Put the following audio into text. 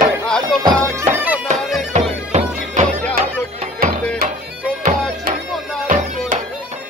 Το βάξιμο ναρέτο, ψηλό για το γίγαντε. Το βάξιμο ναρέτο.